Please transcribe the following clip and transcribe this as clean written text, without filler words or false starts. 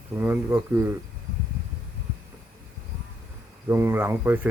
ตรงนั้นก็คือ ตรงหลังไปรษ